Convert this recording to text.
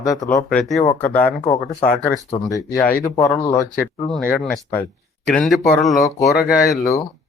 పద్ధతిలో ప్రతి ఒక్క దానికి ఒకటి సహకరిస్తుంది. ఈ ఐదు పొరల్లో చెట్లు నీడనిస్తాయి. క్రింది పొరల్లో కూరగాయలు.